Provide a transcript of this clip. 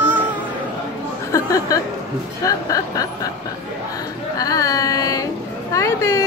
Hi. Hi there.